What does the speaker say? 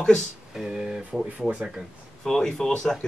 Marcus? 44 seconds. 44 seconds.